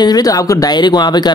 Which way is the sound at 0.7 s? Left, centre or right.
Left.